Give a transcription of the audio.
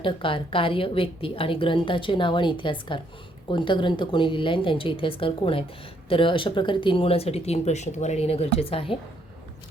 नाटककार, कार्य, व्यक्ती आणि ग्रंथाचे नाव आणि इतिहासकार, कोणता ग्रंथ कोणी लिहिला आहे आणि त्यांचे इतिहासकार कोण आहेत. तर अशा प्रकारे 3 गुणांसाठी 3 प्रश्न तुम्हाला लिहिणं गरजेचं आहे.